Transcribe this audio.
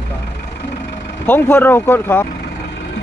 Hawng phawt ro kawt kha.